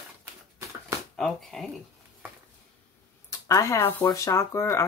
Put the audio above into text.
Okay. I have fourth chakra. I